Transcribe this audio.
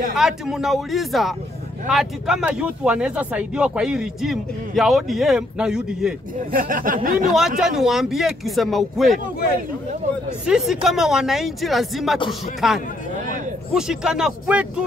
Ati mnauliza ati kama youth wanaweza saidiwa kwa hii regime ya ODM na UDA. Mimi wacha niwaambie kusema ukweli, sisi kama wananchi lazima tushikane. Kushikana kwetu.